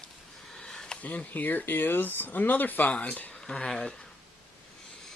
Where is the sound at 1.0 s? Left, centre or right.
Left.